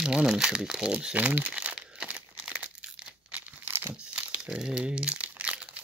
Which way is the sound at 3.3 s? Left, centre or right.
Right.